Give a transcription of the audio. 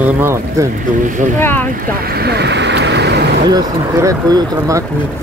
Malo tentu uzeli. Ja, da, no. A još sam ti rekao jutro makni.